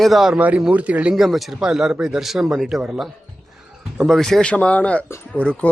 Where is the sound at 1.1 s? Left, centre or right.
Centre.